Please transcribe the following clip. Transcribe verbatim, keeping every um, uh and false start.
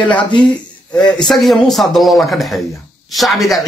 Haddii isaga iyo Muusa daloolan ka dhexeeya shacbiga.